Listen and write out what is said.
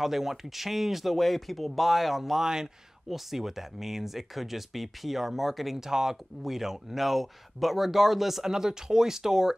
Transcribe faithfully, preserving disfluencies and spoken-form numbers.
How they want to change the way people buy online. We'll see what that means. It could just be P R marketing talk. We don't know. But regardless, another toy store